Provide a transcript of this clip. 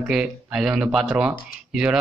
இருக்குது, அதை வந்து பார்த்துருவோம். இதோட.